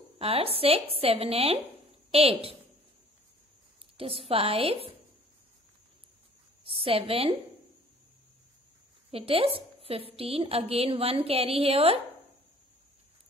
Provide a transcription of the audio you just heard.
Are 6, 7 and 8. It is 5, 7, it is 15. Again 1 carry here.